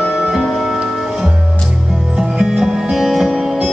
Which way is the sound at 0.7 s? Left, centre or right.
Centre.